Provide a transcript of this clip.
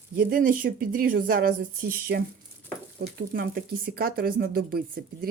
Єдине, що підріжу зараз оці ще, от тут нам такі сікатори знадобиться.